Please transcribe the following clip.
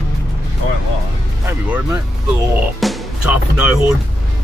I won't lie. Don't be worried, mate. Oh, tough, no hood.